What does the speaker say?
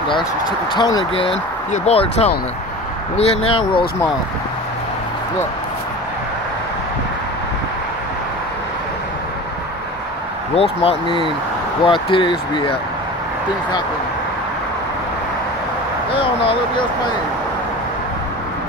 Guys, it's Tony again. Yeah, boy, Tony. We are now Rosemont. Look. Rosemont mean where theaters be at. Things happen. Hell no, look at the plane.